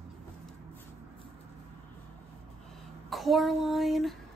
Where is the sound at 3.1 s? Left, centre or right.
Centre.